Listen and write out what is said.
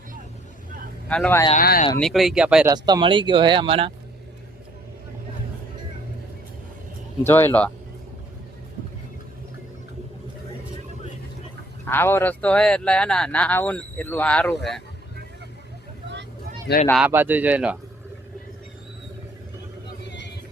હલવાયા, હા, નીકળી ગયા ભાઈ, રસ્તો મળી ગયો હે અમને. જોઈ લો, આવો રસ્તો હે એટલે હે ને ના આવું ને એટલું સારું હે. જોઈ લો, આ બાજુ જોઈ લો.